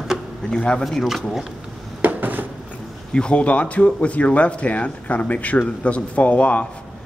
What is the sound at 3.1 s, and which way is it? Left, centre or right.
A man's voice, left.